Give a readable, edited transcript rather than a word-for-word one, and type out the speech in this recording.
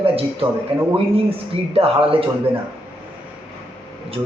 Match জিততে হবে, কেন উইনিং স্পিডটা হারালে চলবে না।